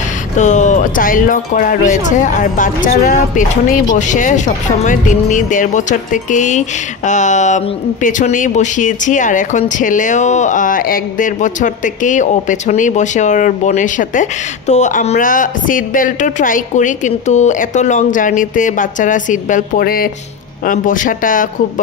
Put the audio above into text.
তো child lock করা রয়েছে। আর বাচ্চারা পেছনেই বসে সবসময়, তিন্নি 1.5 বছর থেকেই পেছনেই বসিয়েছি, আর এখন ছেলেও 1-1.5 বছর থেকেই ও পেছনেই বসে ওর বোনের সাথে। তো আমরা সিট বেল্টও ট্রাই করি, কিন্তু এত লং জার্নিতে বাচ্চারা সিট বেল্ট পরে বসাটা খুব